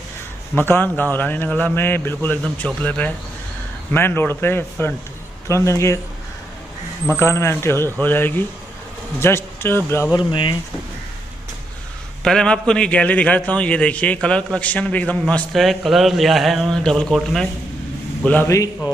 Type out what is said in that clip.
मकान गांव रानी नगला में बिल्कुल एकदम चौपले पे, मेन रोड पे फ्रंट, तुरंत इनके मकान में एंट्री हो जाएगी जस्ट बराबर में। पहले मैं आपको इनकी गैलरी दिखाता हूँ। ये देखिए कलर कलेक्शन भी एकदम मस्त है। कलर लिया है इन्होंने डबल कोट में, गुलाबी। और।